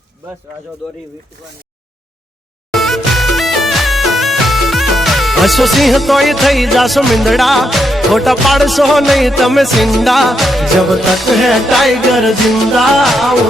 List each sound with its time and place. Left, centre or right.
2.7 s music: centre